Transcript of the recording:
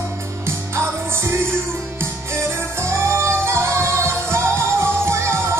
I won't see you anymore.